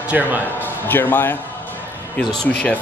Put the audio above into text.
Jeremiah. Jeremiah. He's a sous chef.